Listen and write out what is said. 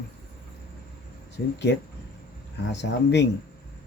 07 53 วิ่ง